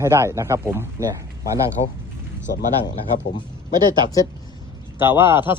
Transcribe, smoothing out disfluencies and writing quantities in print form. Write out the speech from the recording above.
ให้ได้นะครับผมเนี่ยมานั่งเขา ส่วนมานั่งนะครับผมไม่ได้จัดเซต กะว่าถ้า